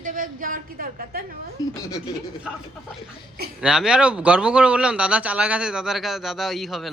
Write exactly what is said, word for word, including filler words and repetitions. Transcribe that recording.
দেবে যাওয়ার কি দরকার, তাই না বল? না, আমি আরো গর্ব করে বললাম দাদা চালাক আছে, দাদার কাছে দাদা ই হবে।